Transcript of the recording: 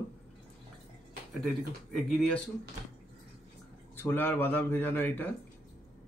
এটা এদিকে এগিয়ে নিয়ে আসুন। ছোলা আর বাদাম ভেজানো এটা।